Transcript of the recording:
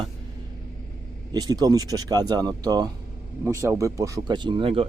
Jeśli komuś przeszkadza, no to musiałby poszukać innego.